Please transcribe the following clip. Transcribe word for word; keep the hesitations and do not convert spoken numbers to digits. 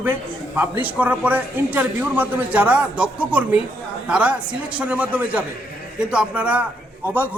Publish করার পরে ইন্টারভিউর মাধ্যমে যারা দক্ষ কর্মী তারা সিলেকশনের মাধ্যমে যাবে। কিন্তু আপনারা অবাক।